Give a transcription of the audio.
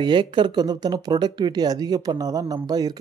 ஏக்கருக்கு வந்து பார்த்தீங்கன்னா ப்ரொடக்டிவிட்டி அதிகம் பண்ணால் தான் நம்ம இருக்க.